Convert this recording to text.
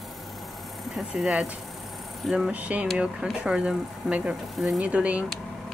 You can see that the machine will control the needling.